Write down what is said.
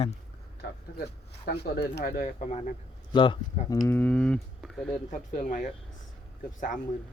ครับ ถ้าเกิดตั้งตัวเดินเท่าไหร่ด้วยประมาณนั้น เหรอ ครับ ตัวเดินทอดเฟืองใหม่ก็เกือบ 30,000